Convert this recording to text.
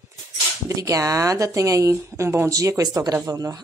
Obrigada, tenha aí um bom dia que eu estou gravando.